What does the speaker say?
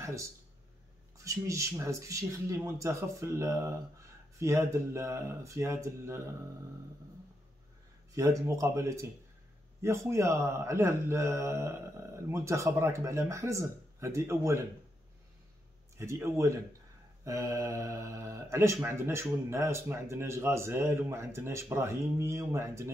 محرز؟ كيفاش ما يجيش محرز؟ كيفاش يخلي المنتخب في هاد المقابلتين؟ يا خويا علاه المنتخب راكب على محرز؟ هذه اولا، هذه اولا. علاش ما عندناش وناس، ما عندناش غزال، وما عندناش ابراهيمي، وما عندناش.